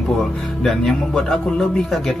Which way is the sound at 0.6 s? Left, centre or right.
Centre.